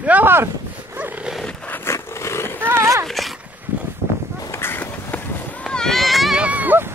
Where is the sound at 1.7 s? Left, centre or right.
Left.